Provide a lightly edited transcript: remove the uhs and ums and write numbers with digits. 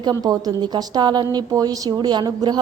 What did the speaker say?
పోతుంది. కష్టాలన్నీ పోయి శివుడి అనుగ్రహం.